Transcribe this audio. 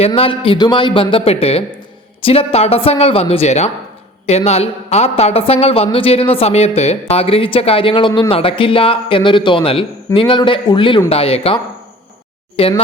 എന്നാൽ ഇതുമായി ബന്ധപ്പെട്ട് ചില തടസ്സങ്ങൾ വന്നു ചേരാം. എന്നാൽ ആ തടസ്സങ്ങൾ വന്നു ചേരുന്ന സമയത്ത് ആഗ്രഹിച്ച കാര്യങ്ങളൊന്നും നടക്കില്ല എന്നൊരു തോന്നൽ നിങ്ങളുടെ ഉള്ളിലുണ്ടായേക്കാം. എന്നാൽ